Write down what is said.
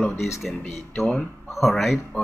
of this can be done, all right,